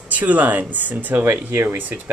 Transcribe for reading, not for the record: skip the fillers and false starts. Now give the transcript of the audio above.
Two lines until right here we switch back.